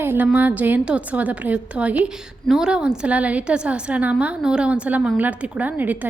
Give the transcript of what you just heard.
ಯಲ್ಲಮ್ಮ ಜಯಂತ್ಯೋತ್ಸವದ ಪ್ರಯುಕ್ತವಾಗಿ 101 ಸಲ ಲಲಿತ ಸಹಸ್ರನಾಮ, 101 ಸಲ ಮಂಗಳಾರತಿ ಕೂಡ ನಡೀತಾ.